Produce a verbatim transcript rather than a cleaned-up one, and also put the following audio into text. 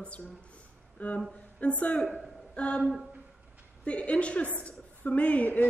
Classroom. Um, and so um, the interest for me